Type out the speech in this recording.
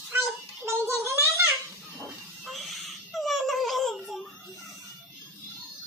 Ay, Belgian. Wala na. Wala na, Belgian.